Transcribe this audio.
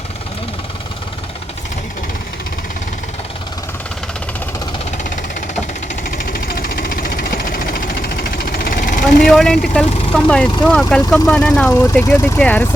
ಒಂದು ಏಳೆಂಟು ಕಲ್ಕಂಬ ಇತ್ತು. ಆ ಕಲ್ಕಂಬನ ನಾವು ತೆಗೆಯೋದಕ್ಕೆ.